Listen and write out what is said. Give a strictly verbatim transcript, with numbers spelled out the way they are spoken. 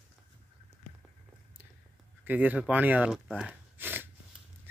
क्योंकि इसमें पानी ज़्यादा लगता है।